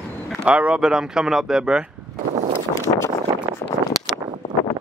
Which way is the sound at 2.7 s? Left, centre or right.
Left.